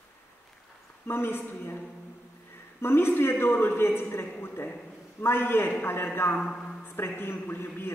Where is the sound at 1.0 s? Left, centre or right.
Left.